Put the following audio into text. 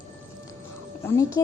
অনেকে।